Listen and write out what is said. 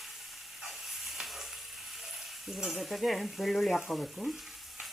ಇದ್ರ ಜೊತೆಗೆ ಬೆಳ್ಳುಳ್ಳಿ ಹಾಕ್ಕೋಬೇಕು.